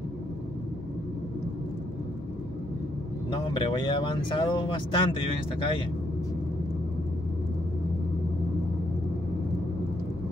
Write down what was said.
No, hombre, hoy he avanzado bastante yo en esta calle.